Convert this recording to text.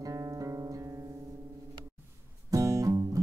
(no speech)